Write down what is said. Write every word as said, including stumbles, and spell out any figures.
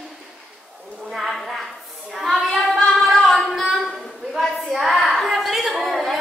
Una grazia. Ma via Madonna! Mi pazzia! Eh, vedete voi.